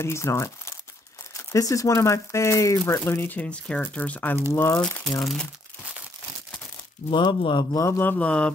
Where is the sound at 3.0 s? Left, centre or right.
Left.